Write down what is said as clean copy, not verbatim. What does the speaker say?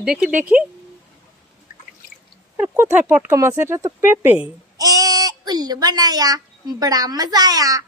দেখি দেখি, কোথায় পটকা মাছ? এটা তো পেঁপে। এ উল্লু বানায়া বড়া মজা আয়া।